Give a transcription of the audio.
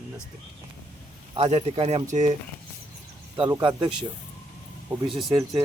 नसते. आज या ठिकाणी आमचे तालुका अध्यक्ष OBC सेलचे.